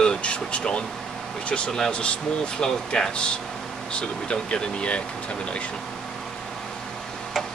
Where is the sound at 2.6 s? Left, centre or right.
Centre.